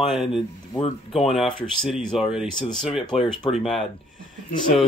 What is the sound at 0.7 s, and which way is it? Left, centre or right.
Speech, left.